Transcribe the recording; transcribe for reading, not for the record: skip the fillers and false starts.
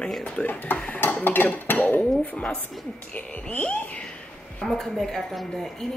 My hands, but let me get a bowl for my spaghetti. I'm gonna come back after I'm done eating.